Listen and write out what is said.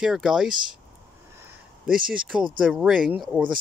Here, guys, this is called the ring or the